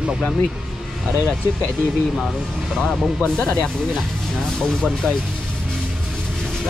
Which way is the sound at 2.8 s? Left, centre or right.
Centre.